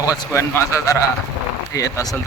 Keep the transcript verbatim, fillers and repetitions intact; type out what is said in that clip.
आवाज पण माझा जरा येत असेल.